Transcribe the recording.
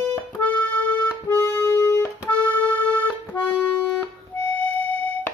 (no speech)